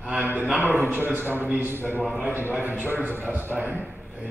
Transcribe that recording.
And the number of insurance companies that were underwriting life insurance at that time.